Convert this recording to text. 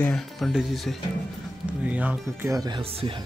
हैं पंडित जी से, तो यहाँ का क्या रहस्य है।